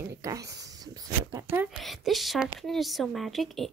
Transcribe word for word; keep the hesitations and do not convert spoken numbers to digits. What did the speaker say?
Guys, I'm sorry about that. This sharpener is so magic. It